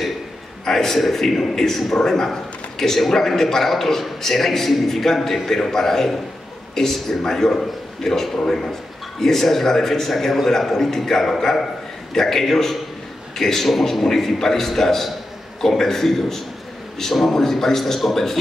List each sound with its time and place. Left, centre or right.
0.7 s a man's voice: centre
13.7 s a man's voice: centre